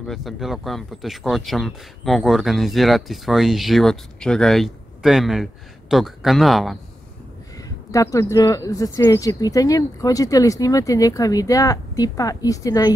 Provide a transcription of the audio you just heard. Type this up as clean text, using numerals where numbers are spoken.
Sa bilo kojom poteškoćom mogu organizirati svoj život, čega je i temelj tog kanala. Dakle, za sljedeće pitanje, hoćete li snimati neka videa tipa Istina.